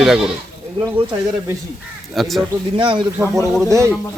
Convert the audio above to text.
গরু। এগুলো গরু চাহিদাটা বেশি। আচ্ছা। এগুলো তো দিন না, আমি তো সব বড় গরু দেই।